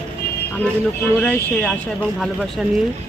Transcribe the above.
আমি যেন পুনরায় সেই আশা এবং ভালোবাসা নিয়ে।